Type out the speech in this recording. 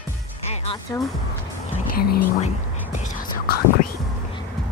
And also, don't tell anyone, there's also concrete.